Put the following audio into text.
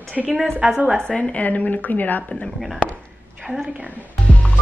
Taking this as a lesson, and I'm gonna clean it up and then we're gonna try that again.